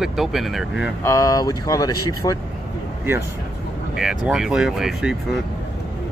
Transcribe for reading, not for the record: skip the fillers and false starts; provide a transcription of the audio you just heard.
Clicked open in there. Yeah. Would you call that a sheep's foot? Yes. Yeah, it's a beautiful blade. Sheep's foot.